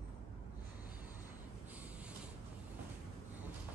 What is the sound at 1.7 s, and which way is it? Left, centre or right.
Mechanisms, centre.